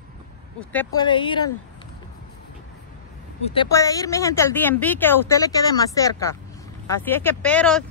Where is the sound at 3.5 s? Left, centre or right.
Centre.